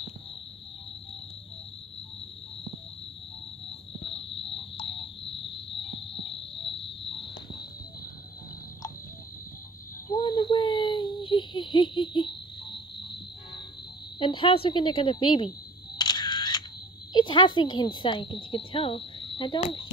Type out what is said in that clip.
Run away! And how's it gonna get a baby? It has to inside, you can tell. I don't.